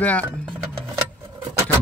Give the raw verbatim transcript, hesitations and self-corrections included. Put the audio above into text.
That.